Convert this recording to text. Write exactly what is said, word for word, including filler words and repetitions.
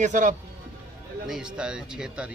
Sir आप? नहीं, इस तारीख छः तारीख।